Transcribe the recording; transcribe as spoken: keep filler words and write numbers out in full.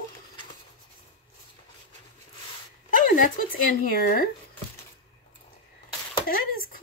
Oh, and that's what's in here. That is cool.